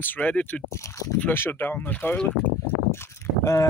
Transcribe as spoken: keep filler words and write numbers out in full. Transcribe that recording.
Ready to flush it down the toilet. Uh,